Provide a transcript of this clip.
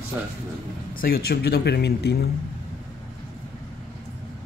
Sa YouTube jud ang perminti, no.